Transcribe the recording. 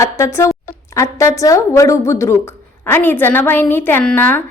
आत्ताचं वढू बुद्रुक. आणि जनाबाईंनी त्यांना.